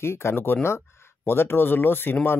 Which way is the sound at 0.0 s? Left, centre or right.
Left.